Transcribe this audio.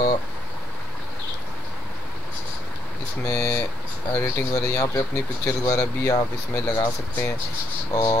इसमें एडिटिंग वगैरह, यहाँ पे अपनी पिक्चर वगैरह भी आप इसमें लगा सकते हैं। और।